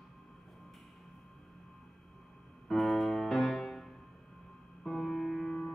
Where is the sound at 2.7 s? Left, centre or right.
Centre.